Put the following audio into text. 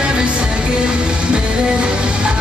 Every second, minute.